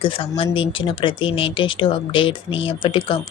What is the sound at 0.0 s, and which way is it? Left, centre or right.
Speech, left.